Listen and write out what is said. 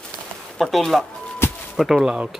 Patola. Patola, okay.